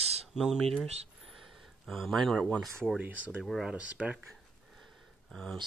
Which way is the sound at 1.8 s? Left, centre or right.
Centre.